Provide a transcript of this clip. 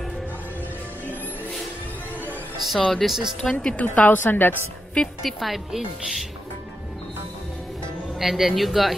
So this is 22,000, that's 55 inch. And then you got